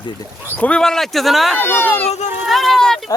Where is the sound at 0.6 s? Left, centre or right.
Centre.